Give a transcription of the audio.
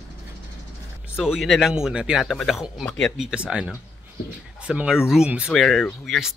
So, yun na lang muna. Tinatamad akong umakyat dito sa ano, sa mga rooms where we are.